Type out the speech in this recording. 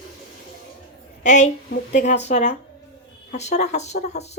এই মুখ থেকে হাত সরা, হাত সরা, হাত সরা, হাত সরা।